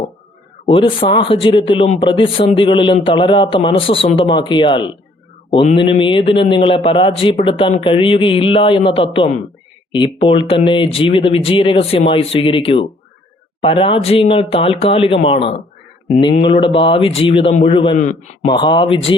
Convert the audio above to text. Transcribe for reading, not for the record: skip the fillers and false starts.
ഒരു സാഹചര്യത്തിലും പ്രതിസന്ധികളിലും തളരാത്ത മനസ്സ് സ്വന്തമാക്കിയാൽ ഒന്നിനും ഏതിനും നിങ്ങളെ പരാജയപ്പെടുത്താൻ കഴിയുകയില്ല എന്ന തത്വം ഇപ്പോൾ തന്നെ ജീവിത വിജയരഹസ്യമായി സ്വീകരിക്കൂ. പരാജയങ്ങൾ താൽക്കാലികമാണ്. നിങ്ങളുടെ ഭാവി ജീവിതം മുഴുവൻ മഹാവിജയ.